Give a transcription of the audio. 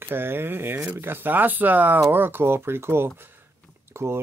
Okay, and we got Thassa Oracle. Pretty cool. Cool.